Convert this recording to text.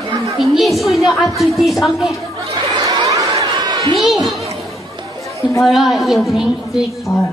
English we know up to this, okay. Miss, tomorrow you bring sweet for.